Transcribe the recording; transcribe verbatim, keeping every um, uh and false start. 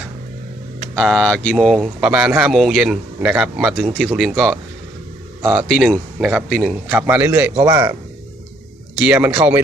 อ่ากี่โมงประมาณห้าโมงเย็นนะครับ มาถึงที่สุรินทร์ก็ เอ่อตีหนึ่งนะครับตีหนึ่งขับมาเรื่อยๆ เพราะว่า เกียร์มันเข้าไม่